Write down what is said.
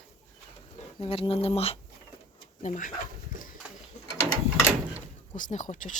Наверно, нема. Нема. Кус не хочуть.